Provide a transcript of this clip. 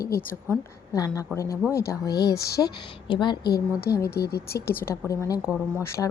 কিছুক্ষণ রান্না করে নেব। এটা হয়ে এসছে। এবার এর মধ্যে আমি দিয়ে দিচ্ছি কিছুটা পরিমাণে গরম মশলার।